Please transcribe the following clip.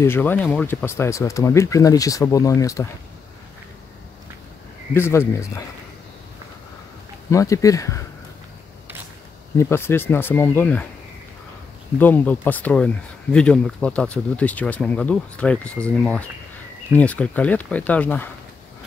Есть желание, можете поставить свой автомобиль при наличии свободного места безвозмездно. Ну а теперь непосредственно о самом доме. Дом был построен, введен в эксплуатацию в 2008 году. Строительство занималось несколько лет поэтажно.